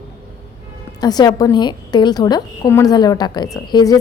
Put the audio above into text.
असे आपण हे तेल थोडं कोमट झाल्यावर टाकायचं. हे जे.